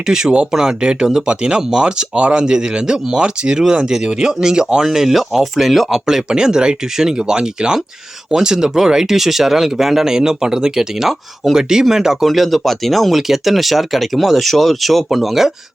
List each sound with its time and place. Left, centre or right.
0.0 s speech: centre